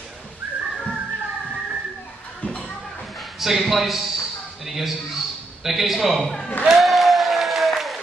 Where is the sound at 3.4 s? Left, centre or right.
Centre.